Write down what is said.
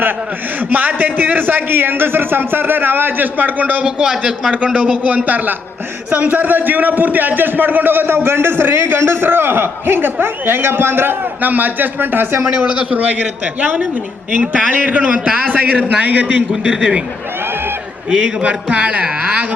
ಮಾತೆತ್ತಿದ್ರೆ ಸಾಕಿ ಹೆಂಗಸ್ರ ಸಂಸಾರದಾಗ ನಾವ ಅಡ್ಜಸ್ಟ್ ಮಾಡ್ಕೊಂಡು ಹೋಗ್ಬೇಕು, ಅಡ್ಜಸ್ಟ್ ಮಾಡ್ಕೊಂಡು ಹೋಗ್ಬೇಕು ಅಂತಾರಲ್ಲ. ಸಂಸಾರದ ಜೀವನ ಪೂರ್ತಿ ಅಡ್ಜಸ್ಟ್ ಮಾಡ್ಕೊಂಡು ಹೋಗೋದು ನಾವು ಗಂಡಸ್ರಿ, ಗಂಡಸ್ರು. ಹೆಂಗಪ್ಪ? ಹೆಂಗಪ್ಪ ಅಂದ್ರ ನಮ್ಮ ಅಡ್ಜಸ್ಟ್ಮೆಂಟ್ ಹಸೆ ಮನೆ ಒಳಗ ಶುರುವಾಗಿರುತ್ತೆ. ಯಾವ ನಮೂನಿ? ಹಿಂಗ್ ತಾಳಿ ಹಿಡ್ಕೊಂಡು ಒಂದ್ ತಾಸಾಗಿರುತ್ತೆ, ನಾಯಿಗತಿ ಹಿಂಗ್ ಕುಂತಿರ್ತೀವಿ ಹಿಂಗ್. ಈಗ ಬರ್ತಾಳ ಆಗ.